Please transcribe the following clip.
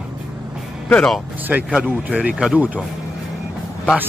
Però sei caduto e ricaduto.